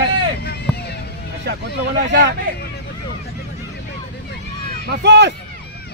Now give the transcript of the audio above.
Asyad, kontrol bola Asyad. Mahfuz.